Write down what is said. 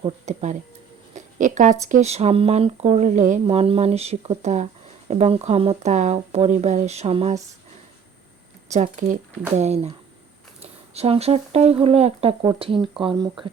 করতে পারে। এ কাজকে সম্মান করলে মন মানসিকতা এবং ক্ষমতা পরিবারের সমাজ যাকে দেয় না। সংসারটাই হলো একটা কঠিন কর্মক্ষেত্র।